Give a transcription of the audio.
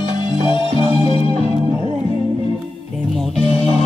Một thằng để một thằng.